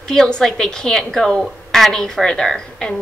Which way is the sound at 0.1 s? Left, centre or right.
Centre.